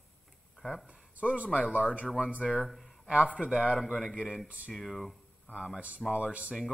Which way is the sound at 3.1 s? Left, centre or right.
Right.